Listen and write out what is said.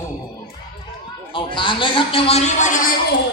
โห เอาทางเลยครับจังหวะนี้ว่ายังไงโอ้โห